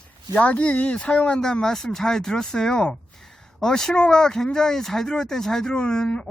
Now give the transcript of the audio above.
약이 사용한다는 말씀 잘 들었어요. 신호가 굉장히 잘 들어올 땐 잘 들어오는.